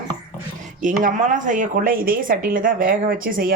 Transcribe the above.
எங்கள் அம்மாலாம் செய்யக்குள்ள இதே சட்டியில் தான் வேக வச்சு செய்ய.